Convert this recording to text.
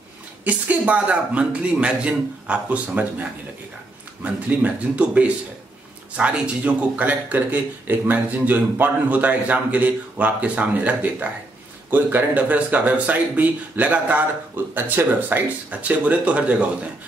इसके बाद आप मंथली मैगजीन आपको समझ में आने लगेगा। मंथली मैगजीन तो बेस है, सारी चीजों को कलेक्ट करके एक मैगजीन जो इंपॉर्टेंट होता है एग्जाम के लिए वो आपके सामने रख देता है। कोई करंट अफेयर्स का वेबसाइट भी लगातार, अच्छे वेबसाइट्स, अच्छे बुरे तो हर जगह होते हैं।